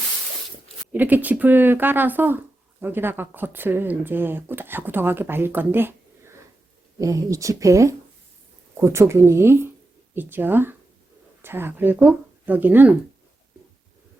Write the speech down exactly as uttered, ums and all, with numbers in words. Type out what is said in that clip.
이렇게 짚을 깔아서 여기다가 겉을 이제 꾸덕꾸덕하게 말릴 건데, 예, 이 짚에 고초균이 있죠. 자, 그리고 여기는